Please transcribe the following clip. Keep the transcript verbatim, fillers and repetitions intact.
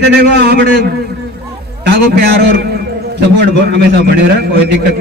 देखो आपने ताको प्यार और सपोर्ट हमेशा बने रहे, कोई दिक्कत।